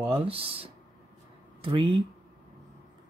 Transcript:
Equals 3.